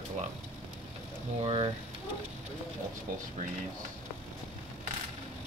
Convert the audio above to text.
A lot more multiple sprees.